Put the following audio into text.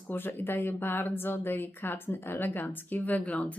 Skórze i daje bardzo delikatny, elegancki wygląd.